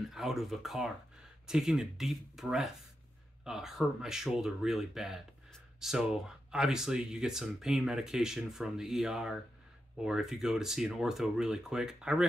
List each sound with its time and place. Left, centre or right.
0.1 s speech: centre